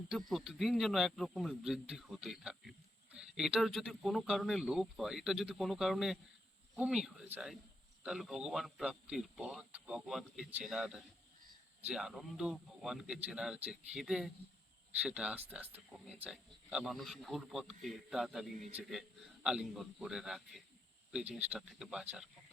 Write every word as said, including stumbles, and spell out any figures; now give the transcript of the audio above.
প্রতিদিন যেন একরকমের বৃদ্ধি হতেই থাকে। এটার যদি কোনো কারণে লোপ হয়, এটা যদি কোনো কারণে কমি হয়ে যায়, তাহলে ভগবান প্রাপ্তির পথ, ভগবানকে চেনার যে আনন্দ, ভগবানকে চেনার যে খিদে, সেটা আস্তে আস্তে কমে যায়। আর মানুষ ভুল পথকে তাড়াতাড়ি নিজেকে আলিঙ্গন করে রাখে। তো এই জিনিসটা থেকে বাঁচার কথা।